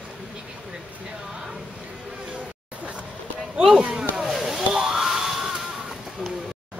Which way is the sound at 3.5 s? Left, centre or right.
Centre.